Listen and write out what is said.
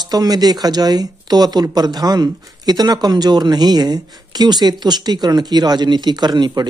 वास्तव में देखा जाए तो अतुल प्रधान इतना कमजोर नहीं है कि उसे तुष्टीकरण की राजनीति करनी पड़े।